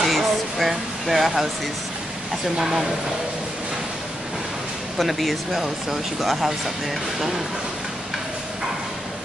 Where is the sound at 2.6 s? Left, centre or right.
Centre.